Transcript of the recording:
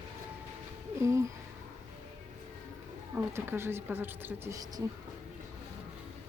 I o, taka rzeźba za 40.